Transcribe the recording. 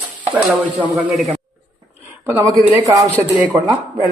വെള്ളം ഒഴിച്ച് നമുക്കങ്ങ് എടുക്കണം. അപ്പോൾ നമുക്കിതിലേക്ക് ആവശ്യത്തിലേക്കുള്ള വെള്ളം.